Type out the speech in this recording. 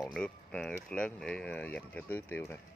Hồ nước rất lớn để dành cho tưới tiêu này.